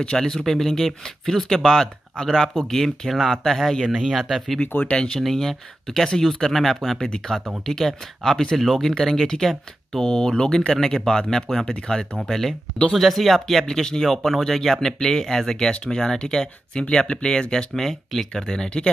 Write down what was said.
40 रुपये मिलेंगे। फिर उसके बाद अगर आपको गेम खेलना आता है या नहीं आता है फिर भी कोई टेंशन नहीं है, तो कैसे यूज़ करना है मैं आपको यहाँ पे दिखाता हूँ, ठीक है। आप इसे लॉगिन करेंगे, ठीक है। तो लॉगिन करने के बाद मैं आपको यहाँ पे दिखा देता हूँ पहले। दोस्तों जैसे ही आपकी एप्लीकेशन ये ओपन हो जाएगी, आपने play as a guest में जाना है, ठीक है। सिंपली आपने play as guest में क्लिक कर देना है, ठीक है।